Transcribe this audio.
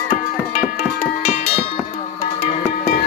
(no speech)